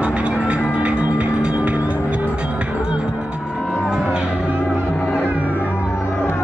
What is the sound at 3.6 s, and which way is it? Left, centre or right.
Music, centre.